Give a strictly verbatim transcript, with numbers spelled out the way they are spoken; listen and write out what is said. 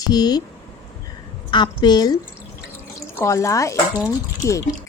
Apple, কলা এবং cake.